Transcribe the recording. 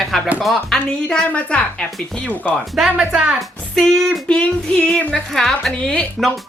นะครับแล้วก็อันนี้ได้มาจากแอบปิดที่อยู่ก่อน ได้มาจากซีบิงทีมนะครับ อันนี้น้อง